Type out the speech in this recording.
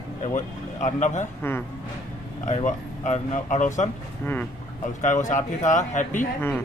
एगो अर्नब है, एगो अर्नब अरोशन, और उसका एगो साथी था हैप्पी।